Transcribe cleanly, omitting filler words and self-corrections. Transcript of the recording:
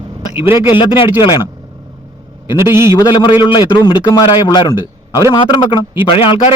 ഇവരെയൊക്കെ എല്ലാത്തിനെയും അടിച്ചു കളയണം. എന്നിട്ട് ഈ യുവതലമുറയിലുള്ള എത്രയോ മിടുക്കന്മാരായ പിള്ളേരുണ്ട്, അവരെ മാത്രം വെക്കണം. ഈ പഴയ ആൾക്കാരെ.